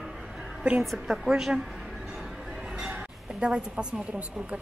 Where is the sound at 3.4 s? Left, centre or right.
Centre.